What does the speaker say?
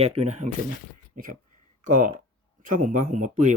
ยกด้วยนะท่านผู้ชมนะครับ ก็ถ้าผมว่าผมมาเปลือย